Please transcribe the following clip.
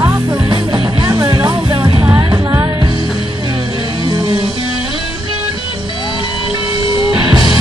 Harper, Lindsay, Cameron, all there were sidelined.